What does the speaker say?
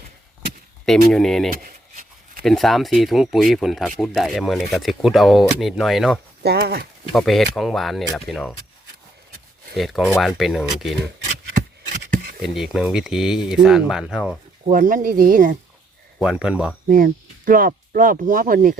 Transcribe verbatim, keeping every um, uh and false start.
เต็มอยู่นี่นี่ เป็นสามสี่ถุงปุ๋ยผลถ้าขุดได้แต่มื้อนี้ก็สิขุดเอานิดหน่อยเนาะ จ้า ก็ไปเฮ็ดของหวานนี่แหละพี่น้องเฮ็ดของหวานไปหนึ่งกิน เป็นอีกหนึ่งวิธีอีสานบ้านเฮา ขวนมันดีๆนะ ควรเพิ่นบ่ แม่นรอบรอบหัวเพิ่นนี่